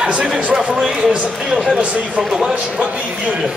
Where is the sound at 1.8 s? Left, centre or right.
Right.